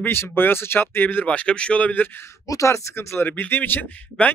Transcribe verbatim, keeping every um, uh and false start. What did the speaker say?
İşin boyası çatlayabilir, başka bir şey olabilir. Bu tarz sıkıntıları bildiğim için ben